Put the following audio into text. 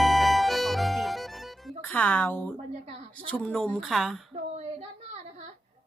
เกาะติด ข่าว ชุมนุมค่ะ โดยด้านหน้านะคะ